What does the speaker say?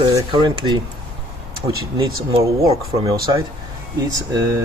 Currently, which needs more work from your side, is